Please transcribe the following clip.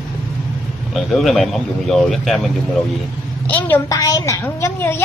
Lần trước mà em không dùng đồ dắt cam, em dùng đồ gì? Em dùng tay em nặn giống như.